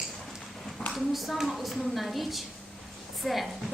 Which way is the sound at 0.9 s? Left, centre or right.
Centre.